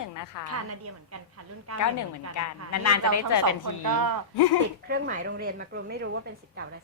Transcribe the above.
นะคะ ค่ะนาเดียเหมือนกันค่ะรุ่น 91 เหมือนกัน ค่ะ นานๆจะได้เจอกันที เราทั้งสองคนก็ติดเครื่องหมายโรงเรียนมากลัวไม่รู้ว่าเป็นศิษย์เก่าและ